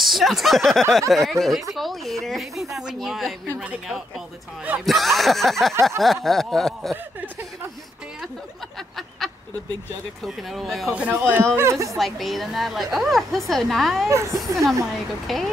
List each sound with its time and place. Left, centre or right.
0.0 s a woman's voice: centre
4.8 s a woman's voice: centre
10.2 s a woman's voice: centre
11.0 s speech: right
11.5 s speech: right
12.0 s a woman's voice: centre
14.0 s speech: right
14.3 s a woman's voice: centre